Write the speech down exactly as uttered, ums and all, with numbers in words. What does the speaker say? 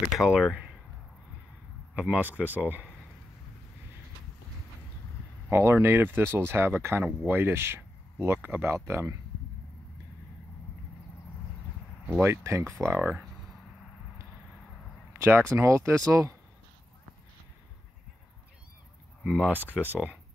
The color of musk thistle. All our native thistles have a kind of whitish look about them. Light pink flower. Jackson Hole thistle, musk thistle.